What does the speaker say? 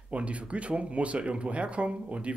Und die Vergütung muss ja irgendwo herkommen und die